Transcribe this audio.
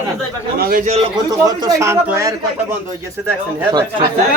আমাকে যে লোক কত কত শান্ত, এর কথা বন্ধ হয়ে গেছে, দেখছেন? হ্যাঁ, দেখছেন।